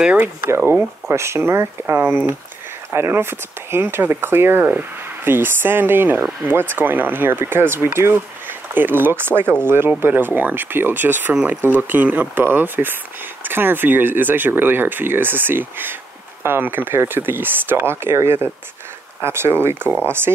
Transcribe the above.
There we go, question mark. I don't know if it's paint or the clear or the sanding or what's going on here, because it looks like a little bit of orange peel just from like looking above. If it's kind of hard for you guys, it's actually really hard for you guys to see compared to the stock area that's absolutely glossy.